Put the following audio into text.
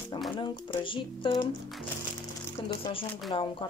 Mănânc prăjită. Când o să ajung la un